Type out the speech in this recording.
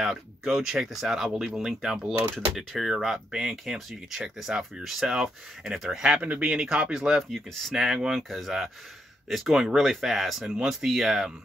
Go check this out. I will leave a link down below to the Deteriorate Bandcamp so you can check this out for yourself. And if there happen to be any copies left, you can snag one because it's going really fast. And once the